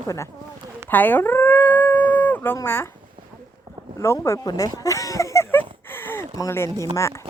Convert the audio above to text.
พุ่นน่ะ ไถ ลงมา ลงไปพุ่นเด้ มองเล่นหิมะ